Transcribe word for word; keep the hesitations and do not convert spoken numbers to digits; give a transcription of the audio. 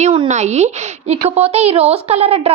ఉన్నాయి. ఇకపోతే ఈ రోజ్ కలర్.